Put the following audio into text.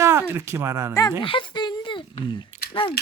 이렇게 말하는데. 난 할 수 있는. 난.